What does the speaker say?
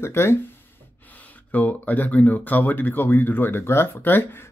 Okay, so I'm just going to cover it because we need to draw the graph. Okay.